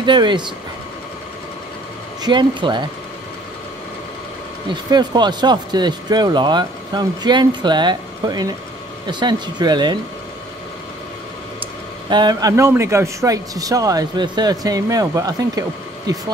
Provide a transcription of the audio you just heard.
Do is gently, it feels quite soft to this drill light, so I'm gently putting a centredrill in. I normally go straight to size with 13mm, but I think it'll deflate.